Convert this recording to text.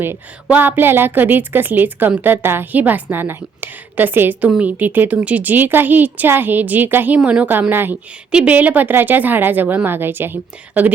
मिळेल व आपल्याला कधीच कसलीच कमतरता ही भासणार नाही. तसेच तुम्ही तिथे तुमची जी काही इच्छा आहे, जी काही मनोकामना आहे ती बेलपत्राच्या झाडाजवळ मागायची आहे. अगदी.